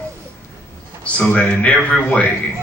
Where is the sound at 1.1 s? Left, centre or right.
Left.